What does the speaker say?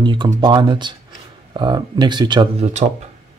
When you combine it next to each other, the top